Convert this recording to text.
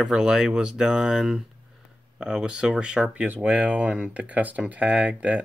Chevrolet was done with silver Sharpie as well, and the custom tag that